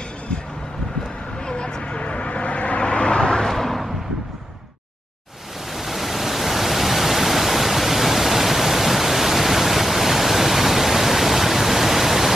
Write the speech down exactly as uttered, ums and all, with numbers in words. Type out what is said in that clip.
Man, that's cool.